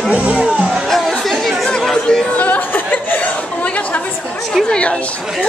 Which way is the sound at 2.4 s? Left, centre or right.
Left.